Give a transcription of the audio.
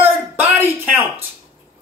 Body count.